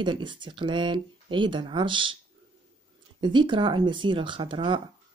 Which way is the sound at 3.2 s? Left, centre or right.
Centre.